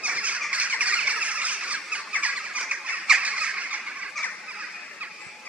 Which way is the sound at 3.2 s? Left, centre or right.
Right.